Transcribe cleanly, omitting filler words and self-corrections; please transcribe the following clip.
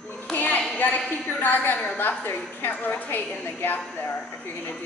You can't, you got to keep your dog on your left there. You can't rotate in the gap there if you're going to do